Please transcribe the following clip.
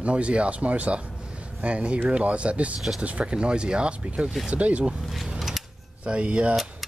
Noisy ass Mosa, and he realised that this is just as freaking noisy ass because it's a diesel. It's a